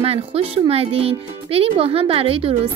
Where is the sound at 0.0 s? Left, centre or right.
Right.